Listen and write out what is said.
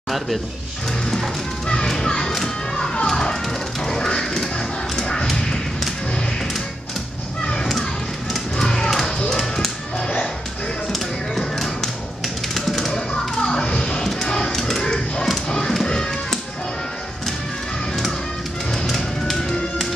Marvel.